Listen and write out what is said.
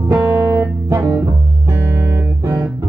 (no speech)